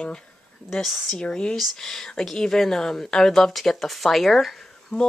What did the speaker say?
This series, like even I would love to get the fire mold.